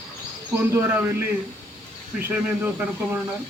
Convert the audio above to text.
Phone ద్వారా వెళ్ళి విషయం ఏందో కనుక్కోమన్నారు.